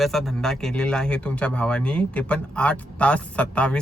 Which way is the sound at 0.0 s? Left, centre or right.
Centre.